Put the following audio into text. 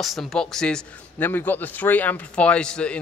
Custom boxes. And then we've got the three amplifiers that